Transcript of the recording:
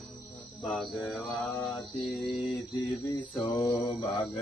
Bhagavāti. Itipi so bhagavā.